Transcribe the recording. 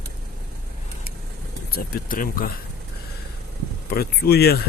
Ця підтримка працює.